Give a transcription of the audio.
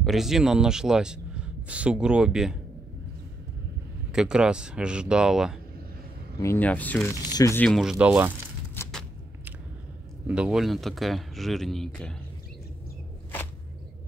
Резина нашлась в сугробе. Как раз ждала меня, всю зиму ждала. Довольно такая жирненькая.